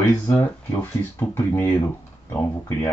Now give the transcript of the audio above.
Coisa que eu fiz pro primeiro. Então vou criar.